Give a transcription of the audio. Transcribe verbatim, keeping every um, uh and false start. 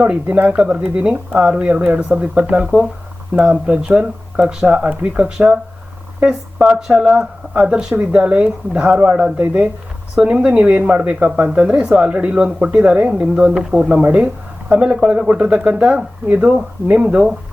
ನೋಡಿ, ದಿನಾಂಕ ಬರೆದಿದ್ದೀನಿ ಆರು ಎರಡು ಎರಡು ಸಾವಿರದ ಇಪ್ಪತ್ನಾಲ್ಕು. ನಾಮ್ ಪ್ರಜ್ವಲ್, ಕಕ್ಷಾ ಆಠ್ವಿ ಕಕ್ಷಾ, ಎಸ್ ಪಾಠಶಾಲಾ ಆದರ್ಶ ವಿದ್ಯಾಲಯ ಧಾರವಾಡ ಅಂತ ಇದೆ. ಸೊ ನಿಮ್ಮದು ನೀವೇನು ಮಾಡಬೇಕಪ್ಪ ಅಂತಂದರೆ, ಸೊ ಆಲ್ರೆಡಿ ಇಲ್ಲೊಂದು ಕೊಟ್ಟಿದ್ದಾರೆ, ನಿಮ್ಮದು ಒಂದು ಪೂರ್ಣ ಮಾಡಿ. ಆಮೇಲೆ ಕೆಳಗೆ ಕೊಟ್ಟಿರ್ತಕ್ಕಂಥ ಇದು ನಿಮ್ಮದು.